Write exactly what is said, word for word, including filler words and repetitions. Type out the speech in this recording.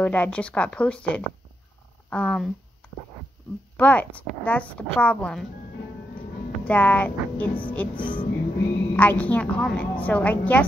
That just got posted. Um, but that's the problem, that it's, it's, I can't comment. So I guess.